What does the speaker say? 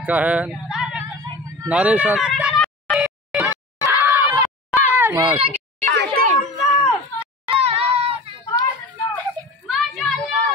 का है नारे।